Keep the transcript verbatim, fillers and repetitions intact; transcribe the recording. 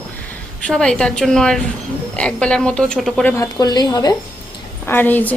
সবাই, তার জন্য আর একবেলার মতো ছোট করে ভাত করলেই হবে। আর এই যে।